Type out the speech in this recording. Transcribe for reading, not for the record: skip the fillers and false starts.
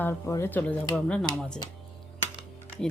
তারপরে চলে যাব আমরা নামাজে।